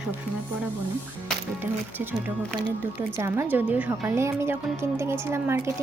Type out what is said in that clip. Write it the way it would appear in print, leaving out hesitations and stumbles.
সবসময় পরাবো না। এটা হচ্ছে ছোটো গোপালের দুটো জামা। যদিও সকালে আমি যখন কিনতে গেছিলাম মার্কেটে।